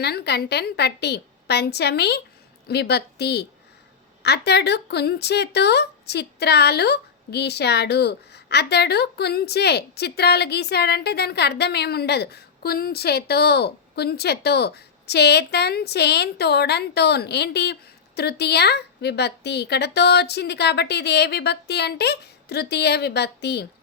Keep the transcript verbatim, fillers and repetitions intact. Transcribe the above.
Contain పట్టి పంచమి విభక్తి. అతడు కుంచెతో చిత్రాలు గీశాడు. అతడు కుంచె చిత్రాలు గీశాడంటే దానికి అర్థం ఏముండదు. కుంచెతో, కుంచెతో. చేతన్, చేన్, తోడన్, తోన్ ఏంటి? తృతీయ విభక్తి. ఇక్కడ తో వచ్చింది కాబట్టి ఇది ఏ విభక్తి అంటే తృతీయ విభక్తి.